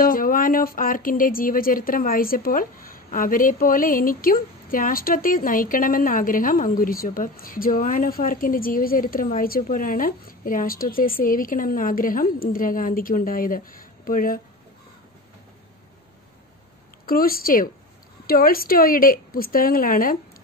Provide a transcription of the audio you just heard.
Joan of ആർക്കിന്റെ ജീവചരിത്രം വായിച്ചപ്പോൾ അവരെ പോലെ എനിക്കും രാഷ്ട്രത്തെ നയിക്കണമെന്ന ആഗ്രഹം അങ്കുരിച്ചു. അപ്പം ജോവാൻ ഓഫ് ആർക്കിന്റെ ജീവചരിത്രം വായിച്ചപ്പോഴാണ് രാഷ്ട്രത്തെ സേവിക്കണമെന്ന ആഗ്രഹം ഇന്ദിരാഗാന്ധിക്ക് ഉണ്ടായത്. അപ്പോൾ ക്രൂഷ്ചേവ്, ടോൾസ്റ്റോയുടെ പുസ്തകങ്ങളാണ്.